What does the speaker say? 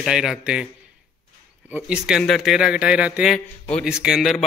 Tyre आते हैं और इसके अंदर 13 के टायर आते हैं और इसके अंदर।